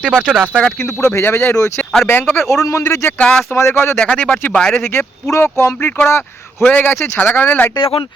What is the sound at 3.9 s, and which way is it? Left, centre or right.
Speech, left.